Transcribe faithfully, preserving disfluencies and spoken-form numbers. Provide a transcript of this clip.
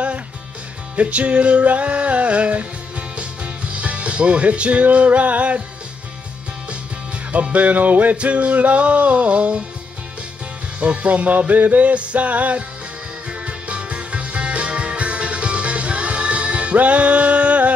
Hitching a ride, oh, hitching a ride. I've been away too long from my baby's side. Ride.